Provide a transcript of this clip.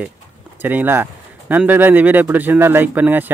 சரிங்களா நண்பர்களே, இந்த வீடியோ பிடிச்சிருந்தால் லைக் பண்ணுங்கள்.